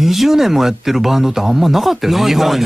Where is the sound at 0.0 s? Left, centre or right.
Centre.